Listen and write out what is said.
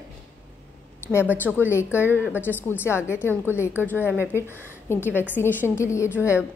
मैं बच्चों को लेकर, बच्चे स्कूल से आ गए थे, उनको लेकर जो है मैं फिर इनकी वैक्सीनेशन के लिए जो है।